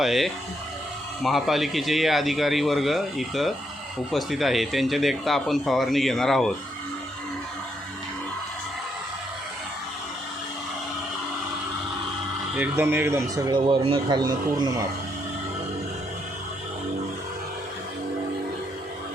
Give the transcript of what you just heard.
आहे. महापालिकेचे अधिकारी वर्ग इथं उपस्थित आहे, त्यांच्या देखता आपण फवारणी घेणार आहोत. एकदम एकदम सगळं वरणं खालनं पूर्ण माप.